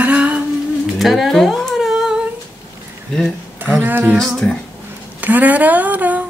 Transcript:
И артисты. Тарарарам.